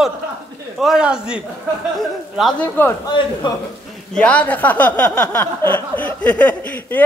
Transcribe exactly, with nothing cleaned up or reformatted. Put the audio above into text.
ঐ ৰাজদীপ, ৰাজদীপ ক'ত? ইয়াৰ দেখা।